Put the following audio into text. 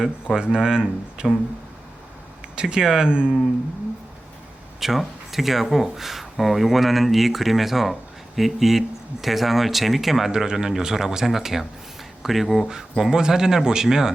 거는 좀 특이하고 요거는 이 그림에서 이 대상을 재밌게 만들어주는 요소라고 생각해요. 그리고 원본 사진을 보시면.